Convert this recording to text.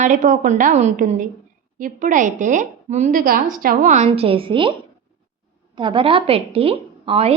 మాడిపోకుండా ఉంటుంది. ఇప్పుడైతే ముందుగా స్టవ్ ఆన్ చేసి దబరా పెట్టి ఆయిల్.